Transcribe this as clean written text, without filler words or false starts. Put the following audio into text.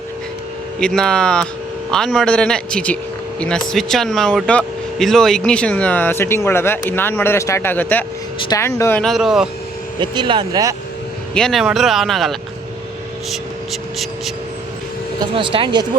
ಇದನ್ನ ಆನ್ ಮಾಡಿದ್ರೇ ಚೀಚಿ. ಇನ್ನು switch on ಮಾಡಿಬಿಟ್ಟು ಇಲ್ಲೂ ಇಗ್ನಿಷನ್ ಸೆಟ್ಟಿಂಗ್ಗಳವೆ. ಇದನ್ನ ಆನ್ ಮಾಡಿದ್ರೆ ಸ್ಟಾರ್ಟ್ ಆಗುತ್ತೆ. ಸ್ಟ್ಯಾಂಡು ಏನಾದರೂ ಎತ್ತಿಲ್ಲ ಅಂದರೆ ಏನೇ ಮಾಡಿದ್ರು ಆನ್ ಆಗಲ್ಲ. ಅಕಸ್ಮಾತ್ ಸ್ಟ್ಯಾಂಡ್ ಎತ್ಬಿಟ್ಟು.